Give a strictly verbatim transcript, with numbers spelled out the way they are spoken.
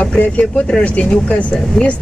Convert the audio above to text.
В графе год рождения указать. Место.